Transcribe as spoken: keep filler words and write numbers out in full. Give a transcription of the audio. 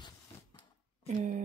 Euh,